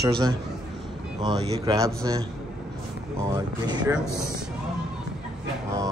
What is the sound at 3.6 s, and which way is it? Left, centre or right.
Speech, centre.